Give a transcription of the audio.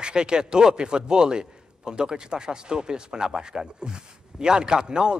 Bashkojke topi, futbolli, po më doket që tash as topi s'po na bashkon. Janë katë nallë.